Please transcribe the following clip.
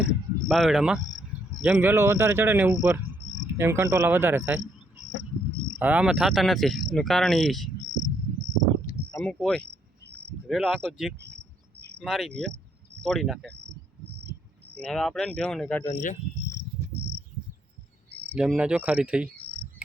બાવેડામાં જેમ વેલો વધારે ચડે ને ઉપર એમ કંટોલા વધારે થાય. હવે આમાં થતા નથી, એનું કારણ એ છે. અમુક હોય વેલો આખો જીક મારી લે, તોડી નાખે. ને હવે આપણે ને ભેહોને કાઢવાની છે. જમના જો ખારી થઈ.